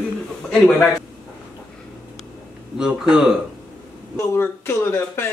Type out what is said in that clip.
But anyway, back. Little cub. Over there killing that pain.